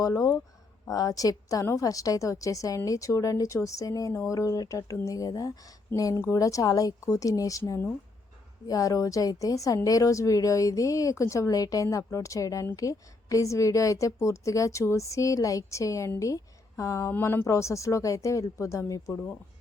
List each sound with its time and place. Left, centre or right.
0.0 s speech: left
6.0 s speech: left
8.6 s a woman's voice: left